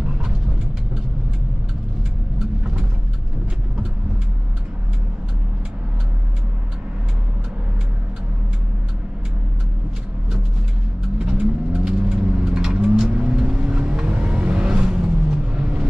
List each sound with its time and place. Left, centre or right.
11.1 s vehicle: right